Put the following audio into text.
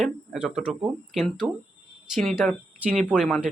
যতটুকু, কিন্তু চিনির পরিমাণটা।